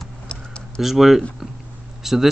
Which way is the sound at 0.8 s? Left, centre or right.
Centre.